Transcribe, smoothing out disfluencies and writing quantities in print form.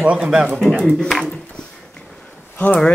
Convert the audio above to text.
Welcome back aboard. All right.